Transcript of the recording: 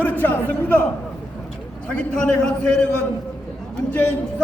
그렇지 않습니다. 자기 탄핵한 세력은 문재인.